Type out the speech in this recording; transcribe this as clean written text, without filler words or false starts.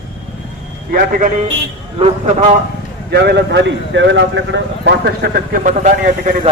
या ठिकाणी लोकसभा ज्यावेळेला झाली त्यावेळेला आपल्याकडं 62% मतदान या ठिकाणी झालं.